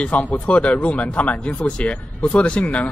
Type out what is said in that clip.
一双不错的入门碳板竞速鞋，不错的性能。